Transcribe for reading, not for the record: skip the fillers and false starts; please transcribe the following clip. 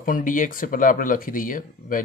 Upon dx છે, પહેલાં આપણે લખી દઈએ.